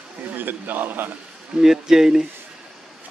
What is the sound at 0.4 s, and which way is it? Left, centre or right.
Speech, right.